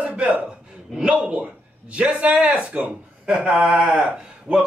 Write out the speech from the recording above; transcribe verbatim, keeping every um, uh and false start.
It better? No one. Just ask them. Welcome.